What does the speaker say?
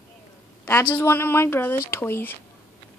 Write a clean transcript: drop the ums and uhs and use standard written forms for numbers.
That is one of my brother's toys.